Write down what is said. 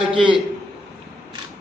గారికి.